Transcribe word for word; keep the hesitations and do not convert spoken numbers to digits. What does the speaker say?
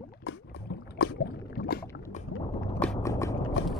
(no speech)